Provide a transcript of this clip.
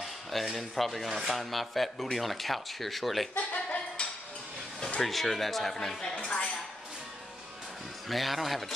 And then probably gonna find my fat booty on a couch here shortly. Pretty sure that's happening. Man, I don't have a